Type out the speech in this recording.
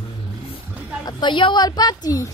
A to yo al pati.